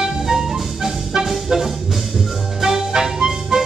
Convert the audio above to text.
(no speech)